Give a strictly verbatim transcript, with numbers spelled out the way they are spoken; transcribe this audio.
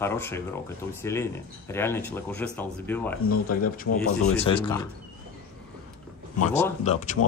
Хороший игрок, это усиление. Реально человек уже стал забивать. Ну, тогда почему опаздывает ЦСКА? Макс, Его? Да, почему?